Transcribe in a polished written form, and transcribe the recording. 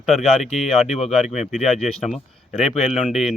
Collector గారికి, RDO గారికి మేము ఫిర్యాదు చేసినాము. రేపు ఎల్లుండి.